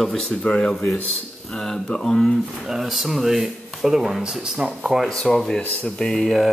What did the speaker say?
Obviously very obvious, but on some of the other ones it's not quite so obvious. There'll be